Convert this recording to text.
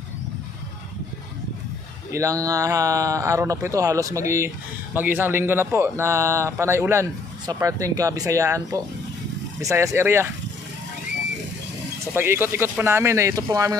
Ilang araw na po ito, halos mag-isang linggo na po na panay ulan sa parting Kabisayaan po, Visayas area. Sa pag-ikot-ikot po namin, ito po ang aming